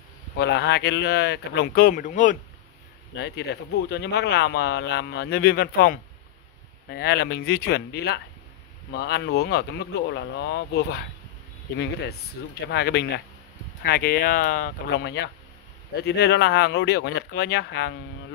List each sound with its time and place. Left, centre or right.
0.4 s speech: left
3.2 s speech: left